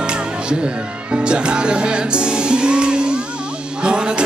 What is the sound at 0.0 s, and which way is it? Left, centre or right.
Music, right.